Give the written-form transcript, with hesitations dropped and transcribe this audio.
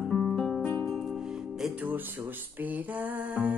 De tu suspirar.